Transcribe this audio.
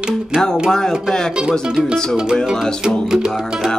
Now a while back I wasn't doing so well, I was falling apart, I